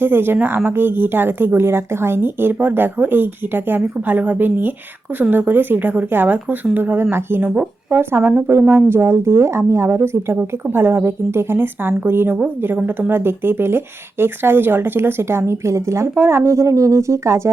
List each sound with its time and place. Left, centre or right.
0.0 s speech: right